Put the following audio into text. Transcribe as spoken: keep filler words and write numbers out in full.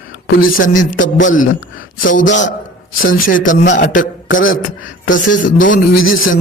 पोलिसांनी तब्बल चौदा संशयितांना अटक करत तसेच दोन विधी.